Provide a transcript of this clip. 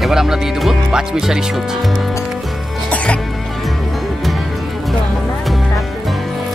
এবার আমরা দিয়ে দেবো পাঁচমিশালি সবজি।